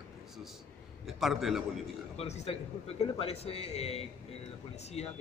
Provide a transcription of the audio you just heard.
Eso es parte de la política, ¿no? Congresista, disculpe, ¿qué le parece la policía?